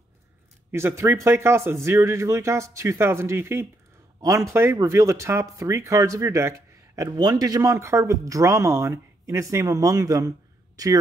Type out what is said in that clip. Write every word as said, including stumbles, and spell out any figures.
He's a three play cost, a zero Digivolution cost, two thousand D P. On play, reveal the top three cards of your deck. Add one Digimon card with Dramon in its name among them to your